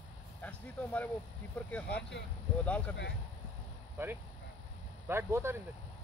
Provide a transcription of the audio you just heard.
SD तो हमारे वो कीपर के हाथ लाल कर दिए। Sorry? Bat both are in the.